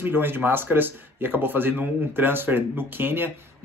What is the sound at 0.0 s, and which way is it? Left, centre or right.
A man's voice, right.